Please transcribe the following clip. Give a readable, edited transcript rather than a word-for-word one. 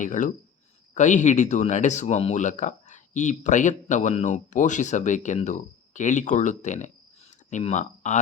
ಕೈ ಹಿಡಿದು ನಡೆಸುವ ಮೂಲಕ ಈ ಪ್ರಯತ್ನವನ್ನು ಪೋಷಿಸಬೇಕೆಂದು ಕೇಳಿಕೊಳ್ಳುತ್ತೇನೆ. ನಿಮ್ಮ.